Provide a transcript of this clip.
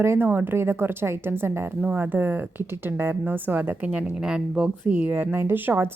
നിന്ന് ഓർഡർ ചെയ്ത കുറച്ച് ഐറ്റംസ് ഉണ്ടായിരുന്നു, അത് കിട്ടിയിട്ടുണ്ടായിരുന്നു. സോ അതൊക്കെ ഞാനിങ്ങനെ അൺബോക്സ് ചെയ്യുമായിരുന്നു. അതിന്റെ ഷോർട്സ്.